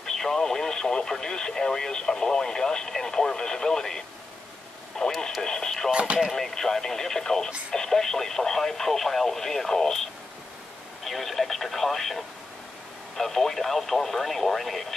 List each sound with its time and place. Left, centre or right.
0.0 s speech: centre
5.9 s speech: right
6.3 s speech: centre
11.1 s speech: centre